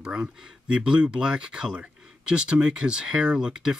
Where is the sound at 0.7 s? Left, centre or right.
Centre.